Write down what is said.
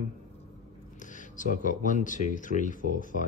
So I've got 1, 2, 3, 4, 5,